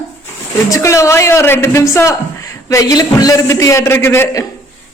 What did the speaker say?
ஃப்ரிட்ஜுக்குள்ள போய் ஒரு 2 நிமிஷம் வெயிலுக்குள்ள இருந்துட்டு இருக்குது.